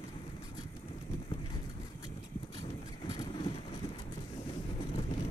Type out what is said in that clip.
(no speech)